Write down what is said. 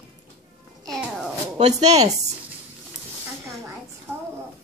Ew. What's this? I got my toe.